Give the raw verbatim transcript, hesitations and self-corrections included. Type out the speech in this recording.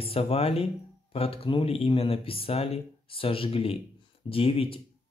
Рисовали, проткнули, имя написали, сожгли. Девять.